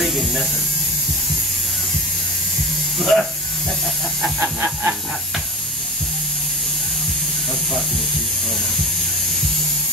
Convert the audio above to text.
Freaking nothing. Look. I'm fucking with you, hold on.